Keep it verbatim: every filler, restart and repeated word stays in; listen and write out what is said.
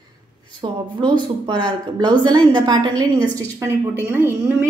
So அவ்வளோ சூப்பராக இருக்குது. ப்ளவுஸ் எல்லாம் இந்த பேட்டர்ன்லேயே நீங்கள் ஸ்டிச் பண்ணி போட்டிங்கன்னா இன்னுமே.